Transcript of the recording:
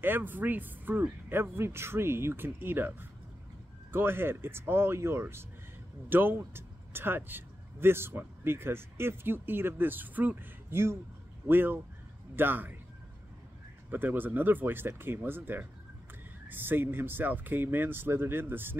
Every fruit, every tree you can eat of. Go ahead, it's all yours. Don't touch this one, because if you eat of this fruit, you will die. But there was another voice that came, wasn't there? Satan himself came in, slithered in, the snake.